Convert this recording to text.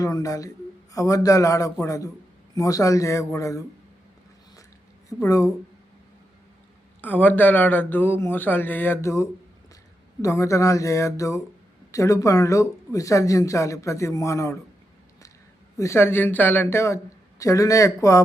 ఉండాలి. అబద్ధాలు ఆడకూడదు, మోసాలు చేయకూడదు. ఇప్పుడు అబద్ధాలు ఆడొద్దు, మోసాలు చేయొద్దు, దొంగతనాలు చేయొద్దు, చెడు పనులు విసర్జించాలి. ప్రతి మానవుడు విసర్జించాలంటే చెడునే ఎక్కువ.